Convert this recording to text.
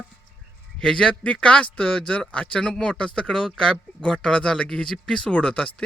ह्याच्यातली का असतं, जर अचानक मोठाच तकडं काय घोटाळा झाला की ह्याची पीस ओढत असते.